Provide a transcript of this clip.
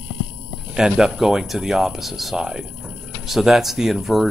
end up going to the opposite side. So that's the inversion.